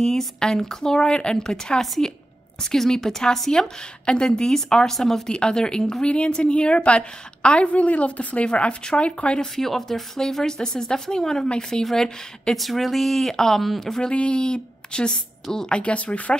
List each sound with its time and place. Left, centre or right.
0.0 s speech: centre
5.3 s a woman's voice: left
9.6 s speech: centre
11.8 s speech: centre
14.0 s a woman's voice: left
15.7 s speech: left